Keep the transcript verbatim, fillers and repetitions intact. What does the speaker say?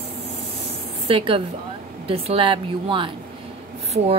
Thick of the slab you want. For